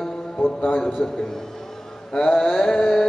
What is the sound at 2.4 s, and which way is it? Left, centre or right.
Speech, centre.